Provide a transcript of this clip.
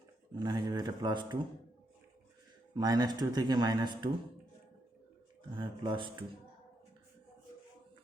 মানে হয়ে যাবে এটা +2, -2 থেকে -2, হ্যাঁ, +2।